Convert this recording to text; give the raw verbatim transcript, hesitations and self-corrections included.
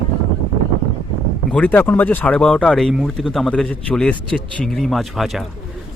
ঘড়িতে এখন বাজে সাড়ে বারোটা, আর এই মুহূর্তে কিন্তু আমাদের কাছে চলে এসছে চিংড়ি মাছ ভাজা।